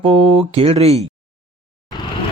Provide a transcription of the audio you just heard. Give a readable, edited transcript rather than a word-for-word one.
ಕೇಳ್ರಿ.